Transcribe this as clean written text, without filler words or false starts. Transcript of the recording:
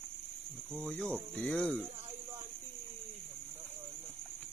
Koyok dia.